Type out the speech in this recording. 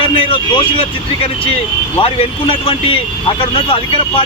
ఈరోజు దోషులుగా చిత్రీకరించి వారు వెనుకున్నటువంటి అక్కడ ఉన్నటువంటి అధికార పార్టీ.